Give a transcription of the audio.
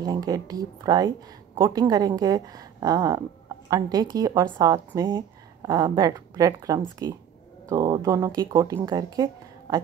लेंगे deep fry. Coating करेंगे अंडे की और साथ में ब्रेड क्रम्स की, तो दोनों की कोटिंग करके।